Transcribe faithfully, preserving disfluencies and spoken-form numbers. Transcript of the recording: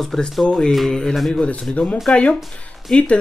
Prestó eh, el amigo de Sonido Moncayo. Y